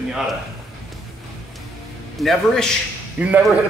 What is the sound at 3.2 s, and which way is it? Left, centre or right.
Speech, centre.